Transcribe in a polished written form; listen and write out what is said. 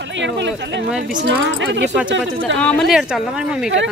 और हमारे बिस्मा और ये 5-5 हजार। हाँ, मैं लेट चलना हमारी मम्मी का।